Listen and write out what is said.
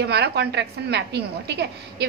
हमारा contraction mapping हुआ, ठीक है। ये।